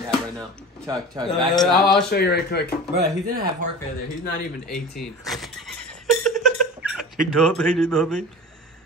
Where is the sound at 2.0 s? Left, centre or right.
Left.